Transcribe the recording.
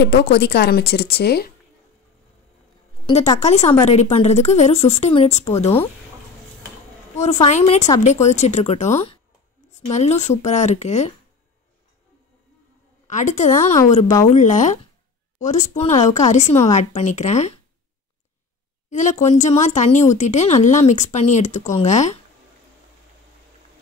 இப்போ கொதிக்க ஆரம்பிச்சிருச்சு. இந்த தக்காளி சாம்பார் ரெடி பண்ணுறதுக்கு வெறும் 50 மினிட்ஸ் போதும். ஒரு 5 மினிட்ஸ் அப்படியே கொதிச்சிட்ருக்கட்டும். ஸ்மெல்லும் சூப்பராக இருக்குது. அடுத்ததாக நான் ஒரு பவுலில் ஒரு ஸ்பூன் அளவுக்கு அரிசி மாவு ஆட் பண்ணிக்கிறேன். இதில் கொஞ்சமாக தண்ணி ஊற்றிட்டு நல்லா மிக்ஸ் பண்ணி எடுத்துக்கோங்க.